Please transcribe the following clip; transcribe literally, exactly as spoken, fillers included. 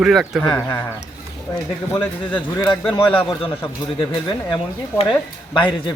ঝুড়ি রাখতে হবে। হ্যাঁ হ্যাঁ হ্যাঁ এদেরকে বলে দিয়েছে যে ঝুড়ি রাখবেন, ময়লা আবর্জনা সব ঝুড়িতে ফেলবেন, এমনকি পরে বাইরে যে।